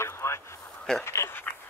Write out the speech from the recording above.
Here.